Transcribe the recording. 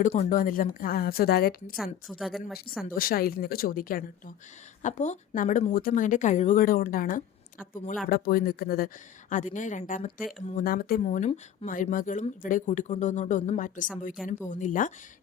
കൊണ്ടുവന്നില്ല, നമുക്ക് സുധാകരൻ മാഷിന് സന്തോഷമായില്ലെന്നൊക്കെ ചോദിക്കുകയാണ് കേട്ടോ. അപ്പോൾ നമ്മുടെ മൂത്ത മകന്റെ കഴിവുകേട് കൊണ്ടാണ് അപ്പുമോൾ അവിടെ പോയി നിൽക്കുന്നത്. അതിന് മൂന്നാമത്തെ മോനും മരുമകളും ഇവിടെ കൂട്ടിക്കൊണ്ടുവന്നുകൊണ്ട് ഒന്നും മാറ്റം സംഭവിക്കാനും പോകുന്നില്ല.